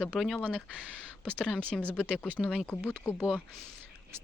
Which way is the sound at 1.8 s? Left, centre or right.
Left.